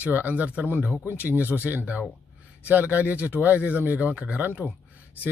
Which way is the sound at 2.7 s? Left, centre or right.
Right.